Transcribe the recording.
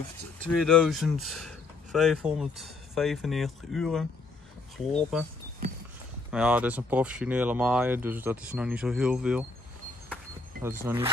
Heeft 2595 uren gelopen. Maar ja, dit is een professionele maaier, dus dat is nog niet zo heel veel. Dat is nog niet.